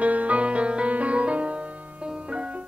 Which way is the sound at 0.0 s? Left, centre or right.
Right.